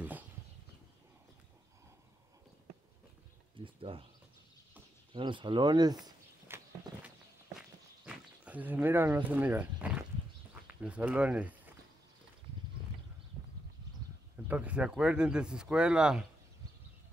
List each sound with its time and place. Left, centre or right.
3.5 s speech: right
5.1 s walk: centre
10.8 s speech: centre
14.3 s speech: centre